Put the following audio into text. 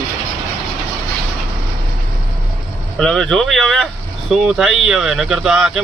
એટલે હવે જોવી હવે શું થાય હવે, નકર તો આ કેમ.